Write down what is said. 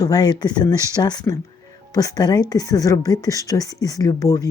Почуваєтеся нещасним, постарайтеся зробити щось із любов'ю.